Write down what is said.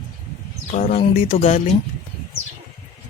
Parang dito galing.